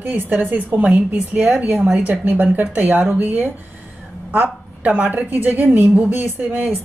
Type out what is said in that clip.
इस तरह से इसको महीन पीस लिया है और ये हमारी चटनी बनकर तैयार हो गई है। आप टमाटर की जगह नींबू भी इसमें।